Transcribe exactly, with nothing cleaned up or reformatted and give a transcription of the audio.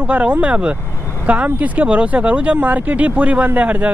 रुका रहूँ मैं अब? काम किसके भरोसे करूँ जब मार्केट ही पूरी बंद है हर जगह।